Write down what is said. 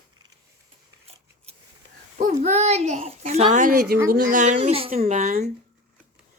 Bu böyle. Tamam mı? Sarecim, bunu Anladın mı? vermiştim ben.